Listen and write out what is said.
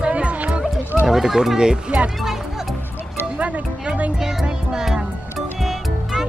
Yeah, with the Golden Gate. Yeah. You want the Golden Gate background.